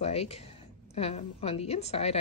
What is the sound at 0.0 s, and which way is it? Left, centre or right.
Speech, centre.